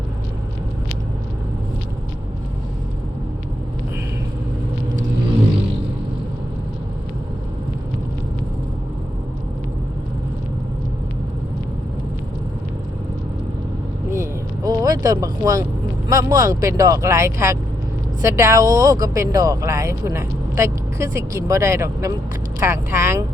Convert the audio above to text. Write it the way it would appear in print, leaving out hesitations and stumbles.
นี่ โอ้ย ต้นบักม่วง มะม่วงเป็นดอกหลายคัก สะเดาก็เป็นดอกหลายพุ้นน่ะ แต่คือสิกินบ่ได้ดอก นำข้างทาง